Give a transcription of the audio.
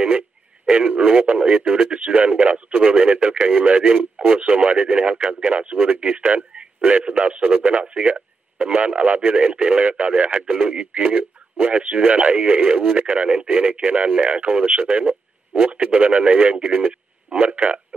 In lagu qanciyo dowladda Suudaan ganacsatadooda inay dalkan yimaadeen, kuwa Soomaaliyeed inay halkaas ganacsigooda geystaan, la isdhaafsado ganacsiga, dhammaan alaabyada inta in laga qaaday xagga loo iibgeeyo, waxa Suudaan ayaga ay awoodi karaan inta inay keenaan aan ka wada shaqeyno. Waqti badanana ayaan gelinay marka.